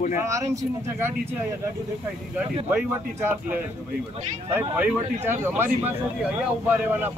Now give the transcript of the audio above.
RMC ની જે ગાડી છે, અહીંયા ગાડી દેખાય છે, ગાડી વહીવટી ચાર્જ લે છે. વહીવટી સાહેબ, વહીવટી ચાર્જ અમારી પાસેથી અહીંયા ઉભા રહેવાના.